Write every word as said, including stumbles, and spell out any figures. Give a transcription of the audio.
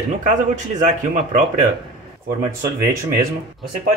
No caso eu vou utilizar aqui uma própria forma de sorvete mesmo. Você pode